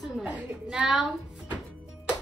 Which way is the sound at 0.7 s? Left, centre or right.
Centre.